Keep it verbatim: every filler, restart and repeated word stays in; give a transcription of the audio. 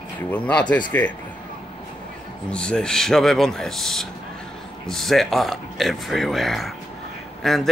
You will not escape. The Chubby Bunnies. They are everywhere. And